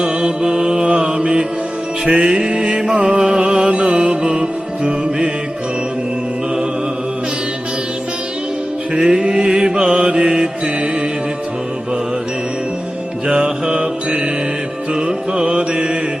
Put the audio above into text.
আমি সেই মানব তুমি কন্যা। সেই বাড়ি তীর্থ বাড়ি যাহা তৃপ্ত করে।